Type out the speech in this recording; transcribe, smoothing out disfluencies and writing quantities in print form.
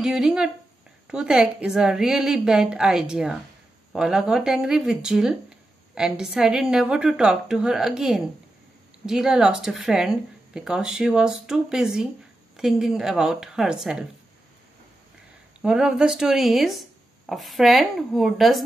During a toothache is a really bad idea. Paula got angry with Jill and decided never to talk to her again. Jila lost a friend because she was too busy thinking about herself. Moral of the story is, a friend who does